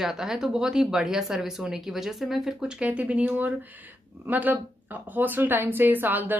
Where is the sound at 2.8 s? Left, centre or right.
Right.